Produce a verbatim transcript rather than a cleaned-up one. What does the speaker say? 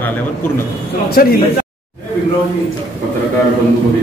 आल्यावर पूर्ण करू. पत्रकार बंधू.